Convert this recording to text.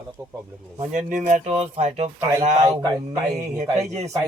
तो प्रॉब्लेम नाही. म्हणजे न्यूमॅटोज, फायटोफेरा, हुमणी हे काही जे.